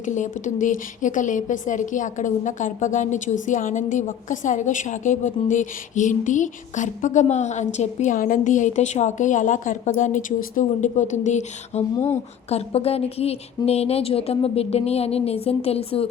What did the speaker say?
లేపుతుంది. ఇక లేపేసరికి అక్కడ ఉన్న కర్పగాన్ని చూసి ఆనంది ఒక్కసారిగా షాక్ అయిపోతుంది. ఏంటి కర్పగమా అని చెప్పి ఆనంది అయితే షాక్ అయ్యి అలా కర్పగాన్ని చూస్తూ ఉండిపోతుంది. అమ్మో, కర్పగానికి నేనే జ్యోతమ్మ బిడ్డని అని నిజం తెలుసు.